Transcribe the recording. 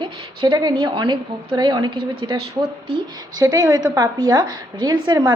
সেটাকে নিয়ে অনেক ভক্তরাই অনেক কিছু, যেটা সত্যি সেটাই হয়তো পাপিয়া রিলসের মাধ্যমে।